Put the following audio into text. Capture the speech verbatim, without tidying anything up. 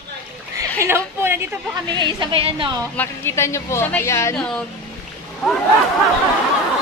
Hello po, nandito po kami ngayon sa may ano. Makikita niyo po. Sa may Ayan. ilog.